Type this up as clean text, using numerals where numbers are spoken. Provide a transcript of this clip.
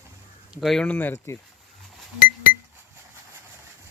കൈ കൊണ്ട് നിരത്തി.